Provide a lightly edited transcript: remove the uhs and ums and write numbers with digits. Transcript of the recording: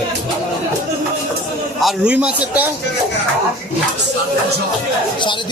আর রুই মাছেরটা?